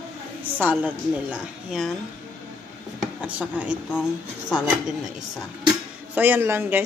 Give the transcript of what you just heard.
Salad nila. Yan. At saka itong salad din na isa. So, ayan lang guys.